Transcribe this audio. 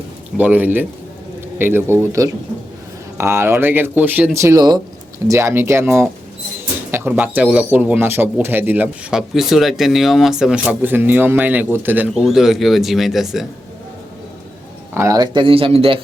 বড় হইলে। এই যে কবুতর। আর অনেকের কোশ্চেন ছিল যে আমি কেন এখন বাচ্চাগুলো করব না, সব উঠাই দিলাম। সব কিছুর একটা নিয়ম আছে এবং সব কিছু নিয়ম মাইনে করতে দেন। কবুতর কীভাবে ঝিমাইতেছে। আর আরেকটা জিনিস আমি দেখ।